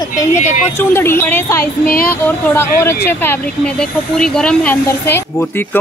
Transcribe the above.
सकते हैं। ये देखो चुंदड़ी बड़े साइज में है और थोड़ा और अच्छे फैब्रिक में, देखो पूरी गर्म है अंदर से। बहुत ही कम।